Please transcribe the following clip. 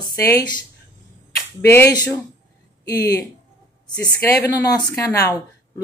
Vocês. Beijo e se inscreve no nosso canal.